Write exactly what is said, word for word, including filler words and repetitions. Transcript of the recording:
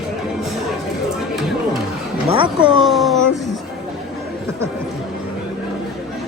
Marcos!